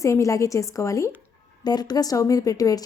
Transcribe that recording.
Same ఇలాగే చేసుకోవాలి. డైరెక్ట్గా స్టవ్ మీద పెట్టి వేడి.